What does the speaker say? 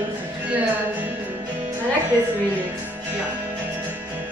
Yeah. I like this remix. Yeah.